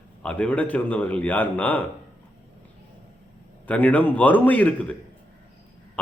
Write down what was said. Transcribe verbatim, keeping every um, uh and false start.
அதை விட சிறந்தவர்கள் யாருன்னா, தன்னிடம் வறுமை இருக்குது.